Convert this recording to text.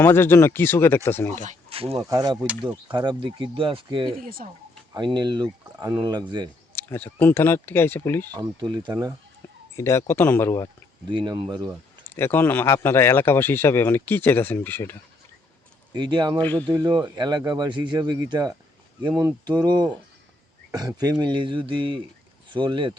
সমাজের জন্য কি চোখে দেখতেছেন এটা? উমা খারাপ উদ্যোগ, খারাপ দিক কিন্তু আজকে আইনের লোক আনন্দ লাগছে। আচ্ছা, কোন থানার থেকে আইছে পুলিশ? আমতলি থানা। এটা কত নম্বর ওয়ার্ড? 2 নম্বর ওয়ার্ড। এখন আপনারা এলাকাবাসী হিসাবে মানে কি চাইতেছেন বিষয়টা? এইটা আমার কথা হইলো এলাকাবাসী হিসাবে গীতা এমন তোরও ফ্যামিলি যদি চলে।